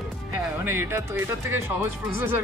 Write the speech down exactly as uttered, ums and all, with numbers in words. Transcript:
হ্যাঁ, মানে এটা তো এটার থেকে সহজ প্রসেস আর।